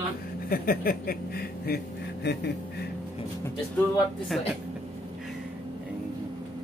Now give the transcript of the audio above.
Just do what you say.